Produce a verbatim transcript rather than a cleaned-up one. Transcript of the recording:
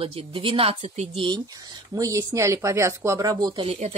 Двенадцатый день. Мы ей сняли повязку, обработали. Это